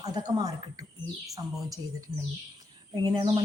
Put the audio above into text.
അതൊക്കെ മാറിക്കിട്ടും ഈ സംഭവം ചെയ്തിട്ടുണ്ടെങ്കിൽ. എങ്ങനെയാണെന്ന്.